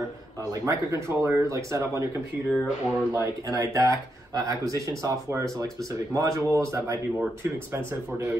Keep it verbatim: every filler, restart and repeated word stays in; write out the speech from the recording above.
Uh, like microcontroller like set up on your computer, or like N I D A C uh, acquisition software, so like specific modules that might be more too expensive for the